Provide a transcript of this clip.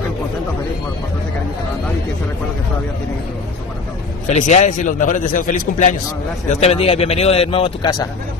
Contento, feliz por todo ese cariño que nos han dado y que ese recuerdo que todavía tienen en su corazón. Felicidades y los mejores deseos. Feliz cumpleaños. No, gracias. Dios te bendiga y bienvenido de nuevo a tu casa.